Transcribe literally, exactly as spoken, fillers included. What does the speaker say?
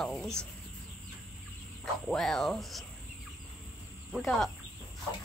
Wells. Wells. We got.